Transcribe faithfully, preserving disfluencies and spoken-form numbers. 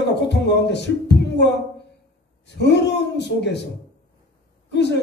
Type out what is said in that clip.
고통 가운데 슬픔과 서러움 속에서 그것을.